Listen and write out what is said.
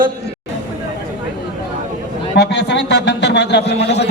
माफी असावी. त्यानंतर मात्र आपल्या मनोगत.